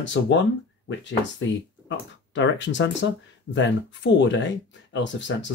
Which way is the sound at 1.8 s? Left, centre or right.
Left.